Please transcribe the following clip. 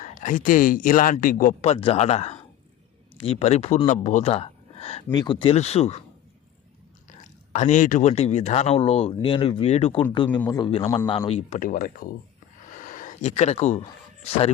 అయితే ఇలాంటి గొప్ప జాడ, ఈ పరిపూర్ణ బోధ మీకు తెలుసు అనేటువంటి విధానంలో నేను వేడుకుంటూ మిమ్మల్ని వినమన్నాను. ఇప్పటి వరకు ఇక్కడకు సరి.